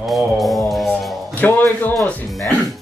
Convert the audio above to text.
おー、教育方針ね。